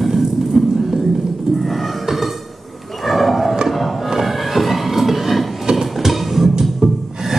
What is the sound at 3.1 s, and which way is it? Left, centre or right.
Roaring cats, centre.